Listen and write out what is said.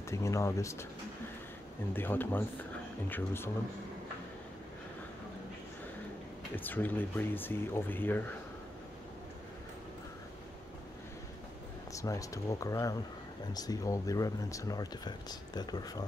In August, in the hot month in Jerusalem. It's really breezy over here. It's nice to walk around and see all the remnants and artifacts that were found.